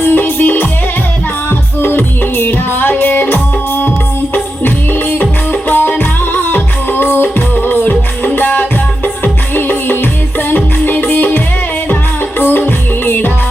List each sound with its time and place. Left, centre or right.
0.0 s music: left
5.2 s music: left